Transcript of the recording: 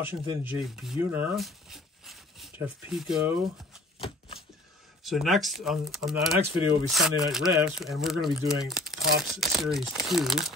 Washington, Jay Buhner, Jeff Pico. So next, on the next video will be Sunday Night Riffs, and we're going to be doing Topps Series 2.